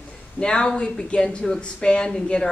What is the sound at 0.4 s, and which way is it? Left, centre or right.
Speech, centre.